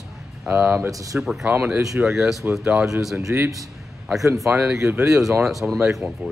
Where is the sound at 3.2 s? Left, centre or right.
Right.